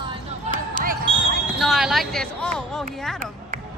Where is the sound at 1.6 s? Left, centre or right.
Centre.